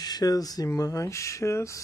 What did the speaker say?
Manchas e manchas.